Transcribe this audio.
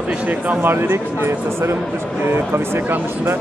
İşte ekran var dedik. Tasarım kavis ekran dışında.